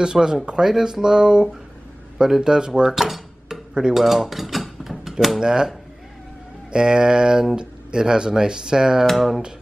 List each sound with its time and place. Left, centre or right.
0.0 s speech: centre
2.1 s dishes: centre
5.4 s speech: centre
6.7 s speech: centre
9.0 s speech: centre